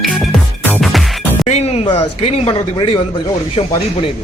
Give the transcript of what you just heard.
Screening பண்ணுறதுக்கு முன்னாடி வந்து பார்த்தீங்கன்னா ஒரு விஷயம் பதிவு பண்ணிடணும்.